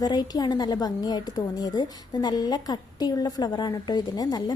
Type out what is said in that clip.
വെറൈറ്റിയാണ് നല്ല ഭംഗിയായിട്ട് തോന്നിയത്. ഇത് നല്ല കട്ടിയുള്ള ഫ്ലവറാണ് കേട്ടോ. ഇതിന് നല്ല